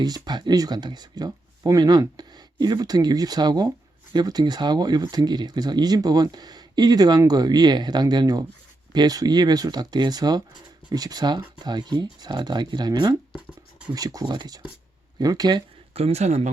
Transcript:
128 이런 식으로 간다고 했어요. 그죠? 보면은 1 붙은 게 64고 1 붙은 게 4고 1 붙은 게 1이에요. 그래서 이진법은 1이 들어간 거 위에 해당되는 요 배수 2의 배수를 딱 더해서 64 더하기 4 더하기 1 하면은 69가 되죠. 이렇게 검산하는.